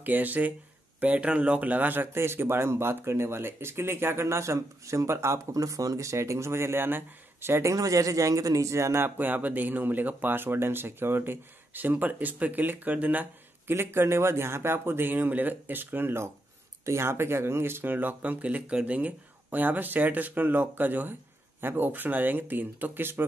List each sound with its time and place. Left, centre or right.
0.0 s speech: right
2.1 s speech: right
7.6 s speech: right
9.0 s speech: right
13.7 s speech: right
16.8 s speech: right